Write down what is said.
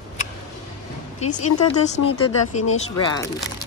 Please introduce me to the Finnish brand.